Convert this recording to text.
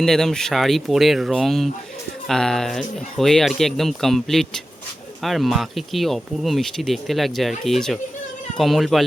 একদম শাড়ি পরে রং হয়ে আর কি একদম কমপ্লিট। আর মাকে কি অপূর্ব মিষ্টি দেখতে লাগছে আর কি। এই যে কমল পাল।